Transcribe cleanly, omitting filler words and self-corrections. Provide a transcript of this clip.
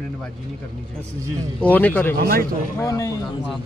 बाजी नहीं करनी चाहिए। वो नहीं करेंगे।